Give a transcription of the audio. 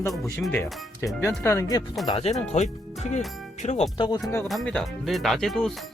보시면 돼요. 이제 ambient라는 게 보통 낮에는 거의 크게 필요가 없다고 생각을 합니다. 근데 낮에도